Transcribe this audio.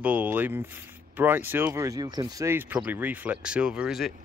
In bright silver, as you can see. It's probably reflex silver, is it?